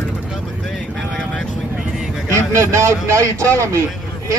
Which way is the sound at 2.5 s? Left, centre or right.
Right.